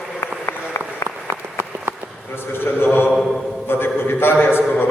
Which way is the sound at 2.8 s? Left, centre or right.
Left.